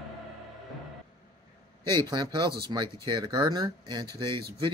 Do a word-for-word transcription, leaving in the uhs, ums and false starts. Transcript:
Hey Plant Pals, it's Mike the Chaotic Gardener, and today's video.